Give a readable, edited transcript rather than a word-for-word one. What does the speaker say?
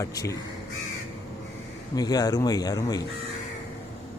காட்சி மிக அருமை அருமை.